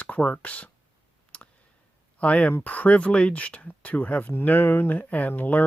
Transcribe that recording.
Quirks. I am privileged to have known and learned.